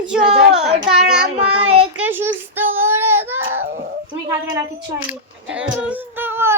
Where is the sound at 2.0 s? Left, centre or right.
Centre.